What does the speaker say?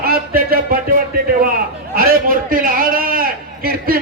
हात त्याच्या पाठीवरती ठेवा. अरे, मूर्ती लहान आहे, कीर्ती.